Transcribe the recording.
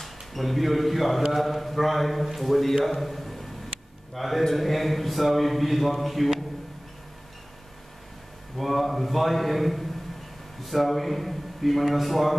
وال P وال Q أعداد prime أولية. بعدين ال N تساوي P ضرب Q، وال phi n تساوي P minus 1.